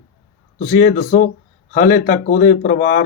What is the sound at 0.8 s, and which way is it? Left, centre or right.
Speech, centre.